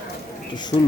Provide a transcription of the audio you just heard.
একটু শুনবো।